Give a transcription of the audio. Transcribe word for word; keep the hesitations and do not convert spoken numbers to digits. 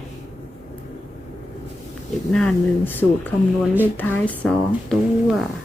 อีกหน้าหนึ่งสูตรคำนวณเลขท้ายสองตัว